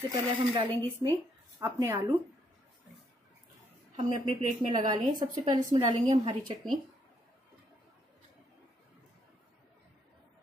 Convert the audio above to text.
सबसे पहले हम डालेंगे इसमें अपने आलू, हमने अपनी प्लेट में लगा लिए। सबसे पहले इसमें डालेंगे हम हरी चटनी।